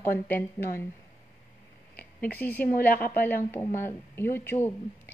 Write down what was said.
Content nun. Nagsisimula ka pa lang po mag-YouTube.